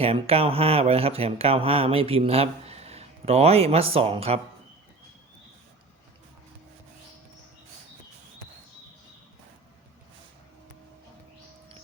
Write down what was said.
ถม 95 ไปนะครับ แถม 95 ไม่พิมพ์นะครับ100มา2ครับ